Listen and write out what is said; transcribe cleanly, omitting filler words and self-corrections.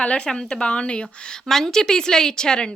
Colours ఎంత బాగున్నాయో, మంచి పీస్లో ఇచ్చారండి.